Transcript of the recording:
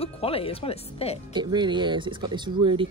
Good quality as well, it's thick. It really is. It's got this really